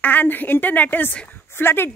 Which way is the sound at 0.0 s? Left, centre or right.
Left.